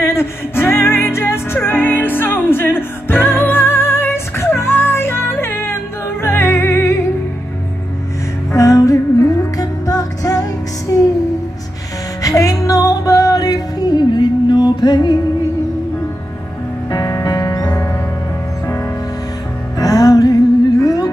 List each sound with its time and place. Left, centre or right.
0.0 s music: left
8.5 s music: left
12.2 s music: left
16.9 s music: left
19.8 s music: left
20.8 s a sound: left